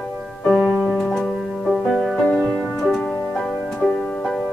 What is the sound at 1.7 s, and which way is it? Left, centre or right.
Music, centre.